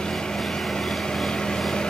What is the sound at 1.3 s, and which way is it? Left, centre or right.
Vehicle, centre.